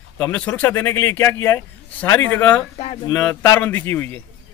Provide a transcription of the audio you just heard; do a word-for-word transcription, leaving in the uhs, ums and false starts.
तो हमने सुरक्षा देने के लिए क्या किया है, सारी जगह तारबंदी की हुई है।